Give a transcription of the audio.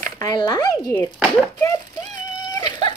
I like it. Look at this.